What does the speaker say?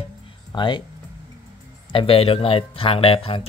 Đấy. Em về được này, hàng đẹp hàng.